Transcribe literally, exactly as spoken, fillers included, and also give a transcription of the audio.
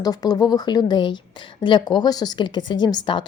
До впливових людей. Для когось, оскільки це дім статусу.